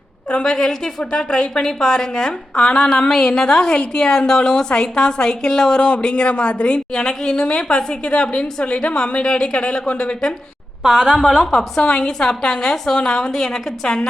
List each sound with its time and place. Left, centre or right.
0.3 s a woman's voice: centre
10.8 s a woman's voice: centre
11.5 s a woman's voice: centre